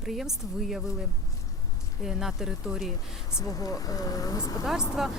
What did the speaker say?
Підприємств виявили на території свого господарства.